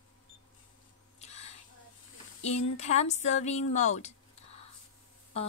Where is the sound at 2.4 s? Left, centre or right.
Centre.